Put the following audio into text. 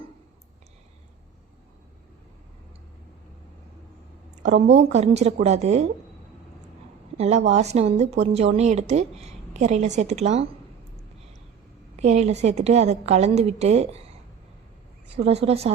ரொம்பவும் கரிஞ்சிடக்கூடாது. நல்லா வாசனை வந்து பொரிஞ்ச உடனே எடுத்து கீரையில் சேர்த்துக்கலாம். கீரையில் சேர்த்துட்டு அதை கலந்து விட்டு சுட சுட.